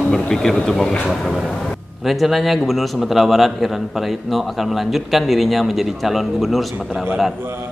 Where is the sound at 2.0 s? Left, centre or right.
Centre.